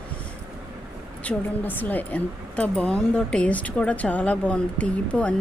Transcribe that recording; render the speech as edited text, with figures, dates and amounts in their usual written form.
చూడండి అసలు ఎంత బాగుందో, టేస్ట్ కూడా చాలా బాగుంది, తీపి.